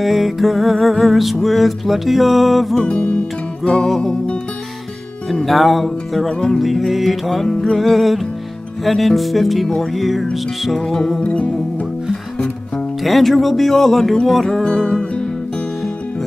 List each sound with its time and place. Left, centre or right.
0.0 s music: centre
2.8 s music: left
3.6 s music: centre
5.3 s music: centre
7.4 s music: centre
7.8 s music: centre
11.2 s music: left
13.0 s music: centre
14.6 s music: centre